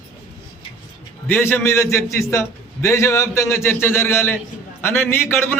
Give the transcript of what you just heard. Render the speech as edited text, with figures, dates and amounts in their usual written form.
దేశం మీద చర్చిస్తా, దేశవ్యాప్తంగా చర్చ జరగాలి అన్న నీ కడుపు.